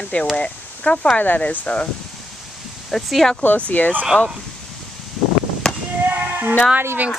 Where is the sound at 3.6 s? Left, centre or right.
Left.